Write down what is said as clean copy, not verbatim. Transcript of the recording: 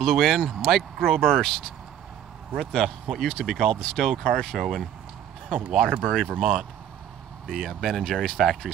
Blew in Microburst. We're at the what used to be called the Stowe Car Show in Waterbury, Vermont. The Ben and Jerry's factory.